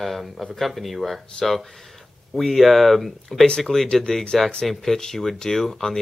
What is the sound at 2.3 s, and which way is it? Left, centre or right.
Speech, centre.